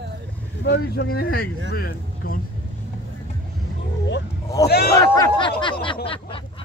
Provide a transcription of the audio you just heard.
Maybe chucking eggs. Brilliant. Go on. Oh.